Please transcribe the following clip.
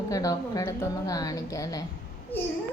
ഡോക്ടറെ അടുത്തൊന്ന് കാണിക്കാം അല്ലേ?